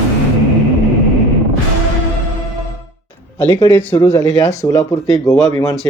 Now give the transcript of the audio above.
अलीकडेच सुरू झालेल्या सोलापूर ते गोवा विमानसेवा.